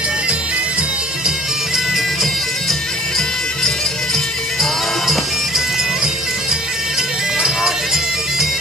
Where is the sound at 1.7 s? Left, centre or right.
Centre.